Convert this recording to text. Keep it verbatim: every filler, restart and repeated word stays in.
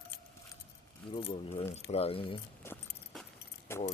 Drugą wziąłem z pralni.